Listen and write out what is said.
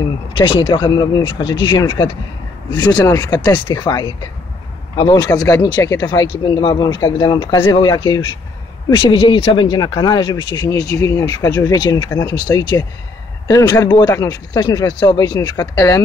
Wcześniej trochę robiłem na przykład, że dzisiaj na przykład wrzucę na przykład testy fajek. Albo na przykład zgadnijcie, jakie to fajki będą, albo na przykład będę wam pokazywał, jakie już. Żebyście wiedzieli, co będzie na kanale, żebyście się nie zdziwili na przykład, że już wiecie na przykład, na czym stoicie. Że na przykład było tak, na przykład ktoś na przykład chce obejrzeć na przykład.